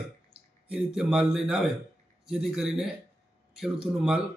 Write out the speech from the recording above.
એ રીતે માલ લઈને આવે, જેથી કરીને ખેડૂતોનો માલ.